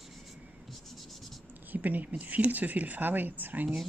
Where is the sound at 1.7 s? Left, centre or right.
Right.